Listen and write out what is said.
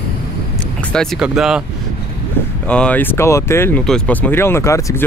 Кстати, когда искал отель, ну то есть посмотрел на карте, где